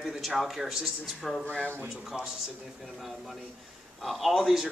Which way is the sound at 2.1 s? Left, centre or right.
Centre.